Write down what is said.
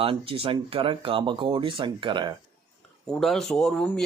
காஞ்சி சங்கர காமகோடி சங்கர. உடல் சோர்வும்.